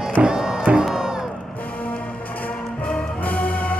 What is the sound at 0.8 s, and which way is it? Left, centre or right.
Crowd, centre.